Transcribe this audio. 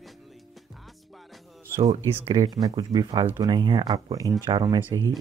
सो इस क्रेट में कुछ भी फालतू नहीं है, आपको इन चारों में से ही